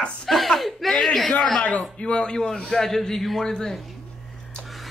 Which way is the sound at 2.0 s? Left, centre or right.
Left.